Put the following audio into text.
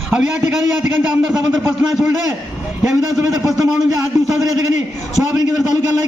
अहो, या ठिकाणी आमदार साहेबांचा प्रश्न नाही सोडले. या विधानसभेचा प्रश्न मांडून जे 8 दिवसात या ठिकाणी सोयाबीन केंद्र चालू केलं नाही.